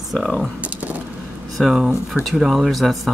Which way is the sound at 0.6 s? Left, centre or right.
Right.